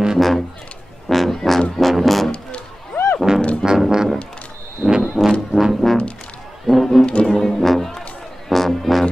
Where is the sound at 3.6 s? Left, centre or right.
Centre.